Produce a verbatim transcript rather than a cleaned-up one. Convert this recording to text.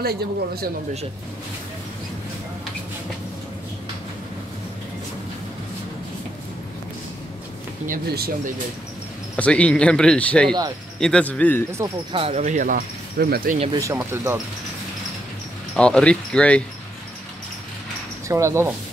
Lägg dig på golvet och se om någon bryr sig. Ingen bryr sig om dig, Gray. Alltså ingen bryr sig. Där. Inte ens vi. Det står folk här över hela rummet och ingen bryr sig om att du är död. Ja, R I P Gray. Ska vi rädda honom?